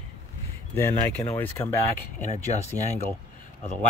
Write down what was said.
Then I can always come back and adjust the angle of the light.